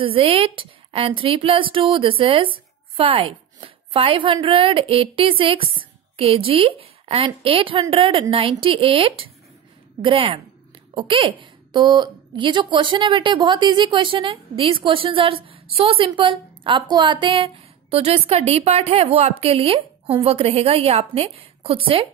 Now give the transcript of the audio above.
Is 8 and 3 plus 2, this is 5. 586 kg and 898 gram. Okay, तो ये जो क्वेश्चन है बेटे बहुत इजी क्वेश्चन है। These questions are so simple, आपको आते हैं। तो जो इसका डी पार्ट है वो आपके लिए होमवर्क रहेगा, ये आपने खुद से।